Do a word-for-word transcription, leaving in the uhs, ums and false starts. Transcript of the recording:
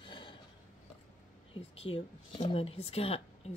He's cute. And then he's got, he's